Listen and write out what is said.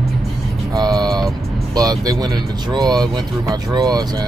But they went in the drawer, went through my drawers, and